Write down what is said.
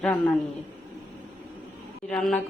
রান্না নিয়ে। রান্না।